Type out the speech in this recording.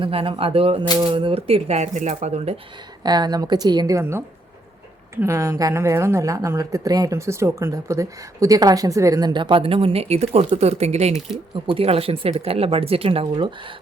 കാരണം അത് നിവൃത്തിയുണ്ടായിരുന്നില്ല. അപ്പോൾ അതുകൊണ്ട് നമുക്ക് ചെയ്യേണ്ടി വന്നു. കാരണം വേറെ ഒന്നുമല്ല, നമ്മളടുത്ത് ഇത്രയും ഐറ്റംസ് സ്റ്റോക്ക് ഉണ്ട്. അപ്പോൾ ഇത് പുതിയ കളക്ഷൻസ് വരുന്നുണ്ട്. അപ്പോൾ അതിന് മുന്നേ ഇത് കൊടുത്ത് തീർത്തെങ്കിലേ എനിക്ക് പുതിയ കളക്ഷൻസ് എടുക്കാനുള്ള ബഡ്ജറ്റ് ഉണ്ടാവുള്ളൂ.